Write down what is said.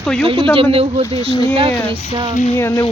Стою, куди мене. Людям не угодиш, не Ні. так, не сяк. Ні, не.